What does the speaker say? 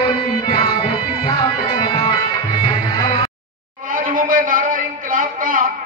आज हूँ मैं नारा इंकलाब का।